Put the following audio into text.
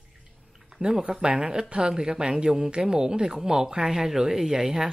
Nếu mà các bạn ăn ít hơn thì các bạn dùng cái muỗng thì cũng 1, 2, 2,5 y vậy ha.